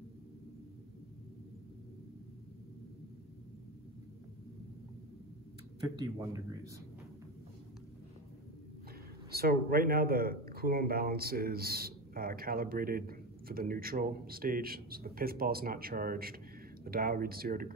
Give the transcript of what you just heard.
51 degrees. So right now the Coulomb balance is calibrated for the neutral stage. So the pith ball is not charged. The dial reads 0 degrees.